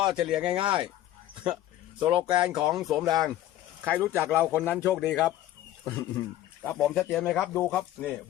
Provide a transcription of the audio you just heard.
เฉลี่ยง่ายๆ สโลแกนของสวมแดง ใครรู้จักเราคนนั้นโชคดีครับ ครับผมชัดเจนไหมครับดูครับนี่